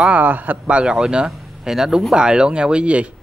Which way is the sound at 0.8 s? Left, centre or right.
Centre.